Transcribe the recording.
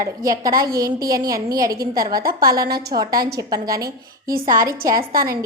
ఎక్కడా ఏంటి అని అన్నీ అడిగిన తర్వాత పలానా చోట అని చెప్పాను. కానీ ఈసారి చేస్తానండి.